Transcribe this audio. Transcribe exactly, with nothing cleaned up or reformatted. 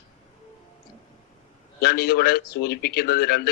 ഞാൻ ഇതിവിടെ സൂചിപ്പിക്കുന്നത് രണ്ട്.